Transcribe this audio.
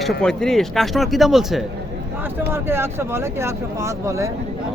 135। Customer কি দাম বলছে? কাস্টমারকে 100 বলে, কি 105 বলে।